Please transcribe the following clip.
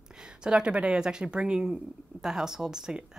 So Dr. Badea is actually bringing the households to